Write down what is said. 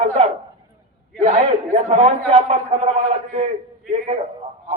खासदार जे आहेत, या सर्वांची आपण खंद्राबागला तिथे एक.